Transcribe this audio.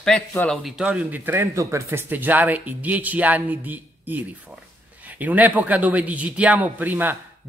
Aspetto all'Auditorium di Trento per festeggiare i 10 anni di Irifor. In un'epoca dove digitiamo prima